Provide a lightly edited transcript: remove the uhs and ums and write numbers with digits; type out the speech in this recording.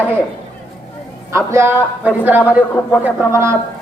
आहे. आपल्या परिसरामध्ये खूप मोठ्या प्रमाणात.